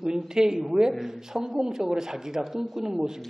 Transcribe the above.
은퇴 이후에 성공적으로 자기가 꿈꾸는 모습.